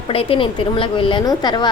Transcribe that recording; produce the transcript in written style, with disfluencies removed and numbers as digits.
అప్పుడైతే నేను తిరుమలకు వెళ్ళాను. తర్వాత.